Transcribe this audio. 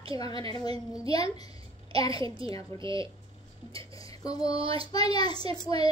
Que va a ganar el mundial Argentina, porque como España se fue.